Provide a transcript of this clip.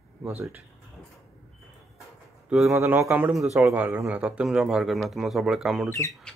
ବସ ଏଇଠି। ତୁ ଯଦି ମୋତେ ନ କାମୁଡ଼ିବୁ, ମୁଁ ତ ସବୁବେଳେ ବାହାର କରିବି ହେଲା। ତତେ ମୁଁ ଜମା ବାହାର କରିବି ନା, ତୁ ମୋତେ ସବୁବେଳେ କାମୁଡ଼ୁଛୁ।